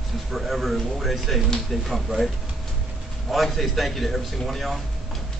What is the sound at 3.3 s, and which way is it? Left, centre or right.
A man's voice, centre.